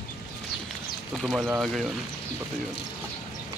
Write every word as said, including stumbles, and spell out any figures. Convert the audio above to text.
Ito dumalaga yun. Bato yun.